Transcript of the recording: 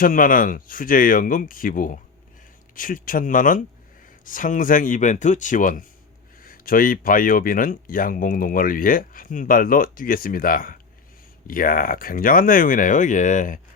1,000만 원 수재연금 기부, 7천만 원 상생 이벤트 지원. 저희 바이오비는 양봉 농가를 위해 한 발 더 뛰겠습니다. 이야, 굉장한 내용이네요, 이게.